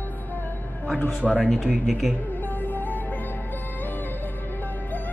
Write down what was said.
Aduh, suaranya cuy, JK.